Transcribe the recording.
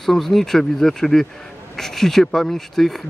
Są znicze, widzę, czyli czcicie pamięć tych